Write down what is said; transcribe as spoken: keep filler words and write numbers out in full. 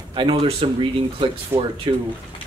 I know there's some reading clicks for it too.